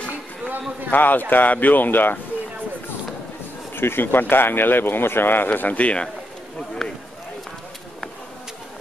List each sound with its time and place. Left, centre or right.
0.9 s speech: left
3.7 s speech: left
6.8 s run: centre